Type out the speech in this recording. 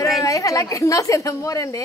Pero ojalá que no se enamoren de